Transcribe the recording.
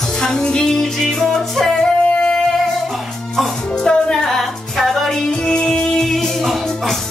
감기지 못해 떠나가버린.